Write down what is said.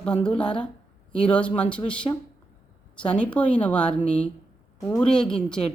బంధువులారా, ఈరోజు మంచి విషయం, చనిపోయిన వారిని ఊరేగించే.